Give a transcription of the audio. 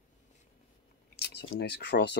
So a nice cross.